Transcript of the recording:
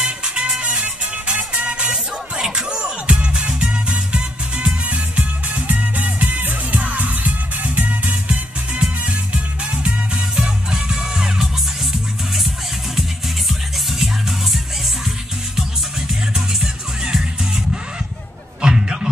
Super cool.